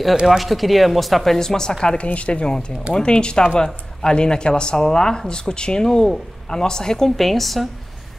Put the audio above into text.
Eu acho que eu queria mostrar para eles uma sacada que a gente teve ontem. Ontem a gente estava ali naquela sala lá discutindo a nossa recompensa.